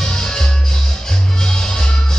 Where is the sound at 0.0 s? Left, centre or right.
Centre.